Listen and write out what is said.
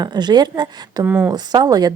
Жирне, тому сало я